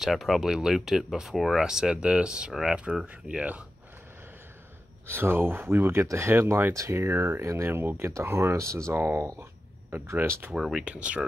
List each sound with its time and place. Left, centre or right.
0.0 s speech: centre; by 3.6 s right
5.0 s speech: right
9.4 s a sound: right
10.2 s speech: right
10.5 s speech: centre
10.8 s speech: centre